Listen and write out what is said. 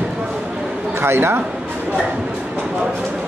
খাই না।